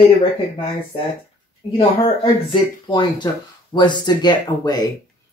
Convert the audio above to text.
Lady recognized that, you know, her exit point was to get away.